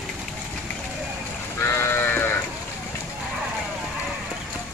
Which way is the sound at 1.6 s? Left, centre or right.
Left.